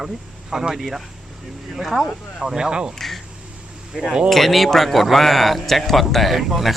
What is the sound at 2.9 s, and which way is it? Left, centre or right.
Speech, centre.